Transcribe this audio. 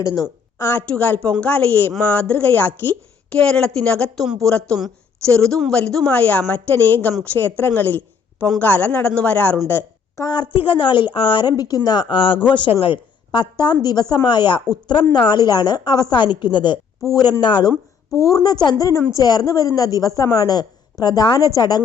ടുന്നു. ആറ്റുകാൽ പൊങ്കാലയെ മാതൃകയാക്കി കേരളത്തിനകത്തും പുറത്തും ചെറുതും വലുതുമായ മറ്റനേകം ക്ഷേത്രങ്ങളിൽ പൊങ്കാല നടന്നു വരാറുണ്ട്. കാർത്തിക നാളിൽ ആരംഭിക്കുന്ന ആഘോഷങ്ങൾ 10-ാം ദിവസമായ ഉത്രം നാളിലാണ് അവസാനിക്കുന്നത്. പൂരം നാളും പൂർണ്ണചന്ദ്രനും ചേർന്ന് വരുന്ന ദിവസമാണ് പ്രധാന ചടങ്ങ്.